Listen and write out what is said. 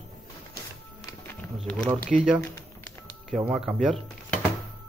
Nos llegó la horquilla que vamos a cambiar.